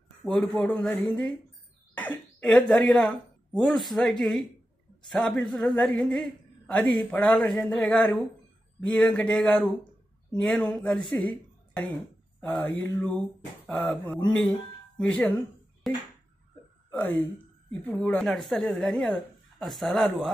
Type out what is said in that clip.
ఓడిపోవడం జరిగింది. ఏది జరిగినా ఊరు సొసైటీ స్థాపించడం జరిగింది. అది పడాల చంద్రయ్య గారు, బి వెంకటయ్య గారు, నేను కలిసి అని ఆ ఇల్లు, ఉన్ని మిషన్ అది ఇప్పుడు కూడా నడుస్తలేదు. కానీ ఆ స్థలాలు.